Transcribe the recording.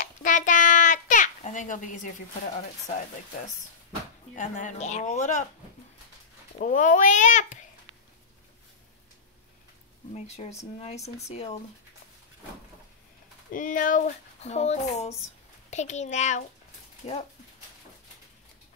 Da da da. I think it'll be easier if you put it on its side like this. And then roll it up. Roll it up. Make sure it's nice and sealed. No holes. Picking out. Yep.